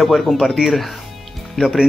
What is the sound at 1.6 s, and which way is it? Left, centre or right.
Speech, left.